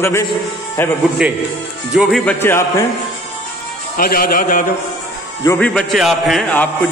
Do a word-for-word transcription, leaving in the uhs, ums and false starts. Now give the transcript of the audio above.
The best, have a good day. जो भी बच्चे आप हैं, आ जाओ, आ जाओ, आ जाओ। जो भी बच्चे आप हैं, आपको।